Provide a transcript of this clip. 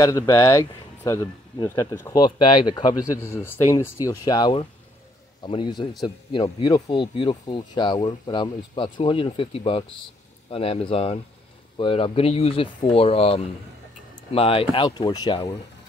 Out of the bag, it has a, you know, it's got this cloth bag that covers it. This is a stainless steel shower. I'm gonna use it. It's a, you know, beautiful, beautiful shower, but it's about 250 bucks on Amazon. But I'm gonna use it for my outdoor shower.